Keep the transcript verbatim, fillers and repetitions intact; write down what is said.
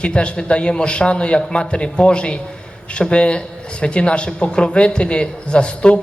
Які теж віддаємо шану як Матері Божій, щоб святі наші покровителі, заступники,